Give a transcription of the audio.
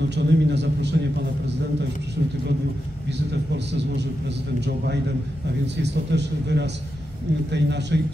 Zjednoczonymi. Na zaproszenie pana prezydenta już w przyszłym tygodniu wizytę w Polsce złoży prezydent Joe Biden, a więc jest to też wyraz tej naszej